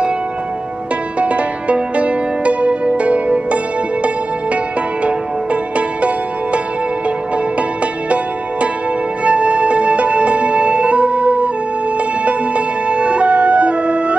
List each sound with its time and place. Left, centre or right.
1.2 s music: right
5.0 s music: right
9.2 s music: right